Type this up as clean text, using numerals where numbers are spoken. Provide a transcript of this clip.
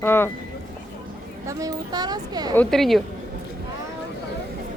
હા. તમે ઉતારો કે? ઉતરી ગયું.